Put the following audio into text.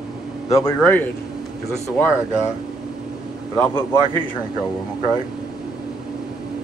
They'll be red, because that's the wire I got. But I'll put black heat shrink over them, okay?